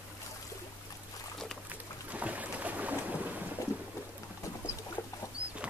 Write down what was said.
(no speech)